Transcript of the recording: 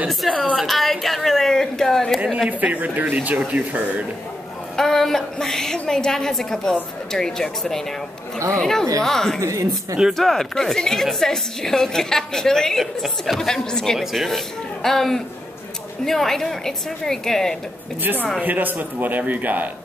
So I can't really go any Any favorite dirty joke you've heard? My dad has a couple of dirty jokes that I know. They're kind of long. Your dad, great. It's an incest joke, actually. So I'm just kidding. Well, let's hear it. No, I don't. It's not very good. It's long. Just hit us with whatever you got.